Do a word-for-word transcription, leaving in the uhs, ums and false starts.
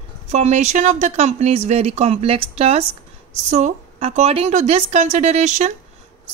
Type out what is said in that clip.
Formation of the company is very complex task. So according to this consideration,